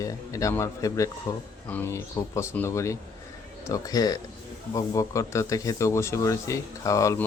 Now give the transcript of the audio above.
এটা আমার ফেভারিট খুব, আমি খুব পছন্দ করি। তো খেয়ে বক বক করতে করতে খেতেও বসে পড়েছি, খাওয়া।